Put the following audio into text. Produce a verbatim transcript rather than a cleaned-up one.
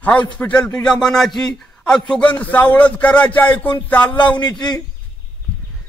Hospital तुझ्या मनाची, आज सुगंध सावळज करायची ऐकून चाल लावणीची.